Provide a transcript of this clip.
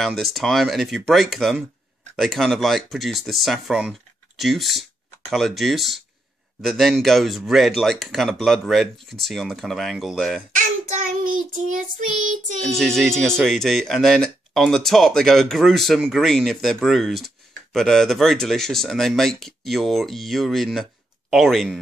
This time, and if you break them, they kind of like produce this saffron juice, coloured juice, that then goes red, like kind of blood red. You can see on the kind of angle there. And I'm eating a sweetie. And she's eating a sweetie. And then on the top, they go a gruesome green if they're bruised. But they're very delicious, and they make your urine orange.